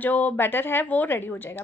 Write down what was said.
जो बैटर है वो रेडी हो जाएगा।